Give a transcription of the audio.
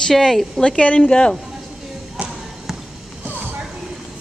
Shape. Look at him go.